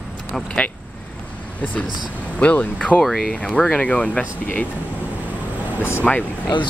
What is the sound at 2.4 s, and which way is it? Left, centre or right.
Speech, left.